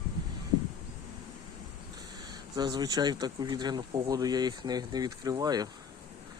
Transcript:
Зазвичай в таку вітряну погоду я їх не відкриваю.